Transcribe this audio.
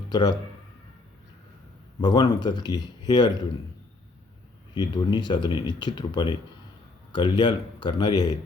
उत्तरात भगवान म्हणतात की हे अर्जुन, ही दोन्ही साधने निश्चित रूपाने कल्याण करणारी आहेत.